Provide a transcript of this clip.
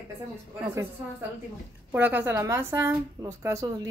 Empecemos. Por eso son hasta el último. Por acá está la masa, los casos.